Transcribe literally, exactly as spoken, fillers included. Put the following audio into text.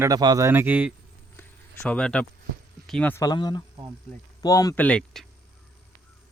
এটা পাওয়া যায় নাকি সবে একটা কি মাছ পালাম জানো? পমপ্লেট। পমপ্লেট।